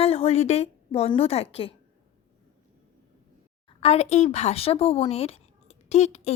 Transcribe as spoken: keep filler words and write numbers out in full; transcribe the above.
Holiday বন্ধ থাকে। আর এই ভাষা ভবনের ঠিক।